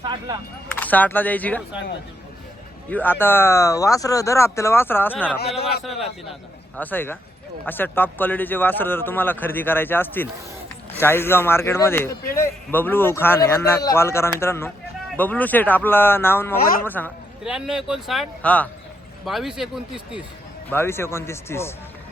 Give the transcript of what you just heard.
60ला. 60ला द्यायची का? आता वासर दर हप्त्याला वासर असणार आपलं. आपल्याला वासरं राहते ना आता. असं आहे का? अशा टॉप क्वालिटीचे वासर जर तुम्हाला खरेदी करायचे असतील, चाळीसगाव मार्केटमध्ये बबलू भाऊ खान यांना कॉल करा मित्रांनो. बबलू शेठ, आपला नाव आणि मोबाईल नंबर सांगा. 9359. 222930. 222930.